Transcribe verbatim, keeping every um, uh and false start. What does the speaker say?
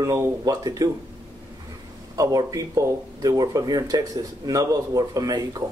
Know what to do. Of our people that were from here in Texas, none of us were from Mexico.